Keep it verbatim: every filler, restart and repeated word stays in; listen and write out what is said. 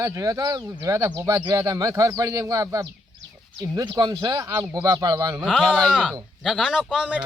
જોયા તો જોયા તા ગોબા જોયા તા, મને ખબર પડી જાય કે આ- આ એમનું જ કામ છે આ ગોબા પાડવાનું, મને ખ્યાલ આવી ગયો હતો. જગાનો કોમ.